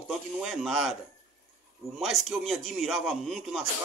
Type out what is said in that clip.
Importante não é nada. O mais que eu me admirava muito nas